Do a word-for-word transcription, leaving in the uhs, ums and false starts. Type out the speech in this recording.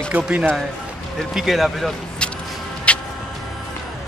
¿Qué opina del pique de la pelota?